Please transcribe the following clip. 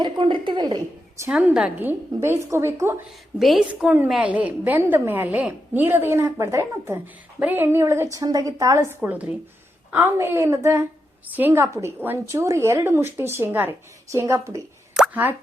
ಹೆರ್ಕೊಂಡಿರ್ತೀವಲ್ರಿ, ಚಂದಾಗಿ ಬೇಯಿಸ್ಕೋಬೇಕು. ಬೇಯಿಸ್ಕೊಂಡ್ಮೇಲೆ ಬೆಂದ ಮೇಲೆ ನೀರದು ಏನು ಹಾಕ್ಬಾರ್ದ್ರೆ, ಮತ್ತು ಬರೀ ಎಣ್ಣೆ ಒಳಗೆ ಚಂದಾಗಿ ತಾಳಸ್ಕೊಳ್ಳೋದ್ರಿ. ಆಮೇಲೆ ಏನದ, ಶೇಂಗಾ ಪುಡಿ ಒಂಚೂರು 2 ಮುಷ್ಟಿ ಶೇಂಗಾ ರೀ, ಶೇಂಗಾ ಪುಡಿ ಹಾಕಿ.